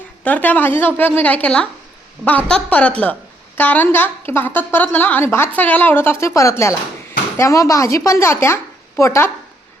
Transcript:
तर त्या भाजीचा उपयोग मी काय केला, भातात परतलं. कारण का की भातात परतलं ना आणि भात सगळ्याला आवडत असतो परतल्याला, त्यामुळं भाजी पण जात्या पोटात.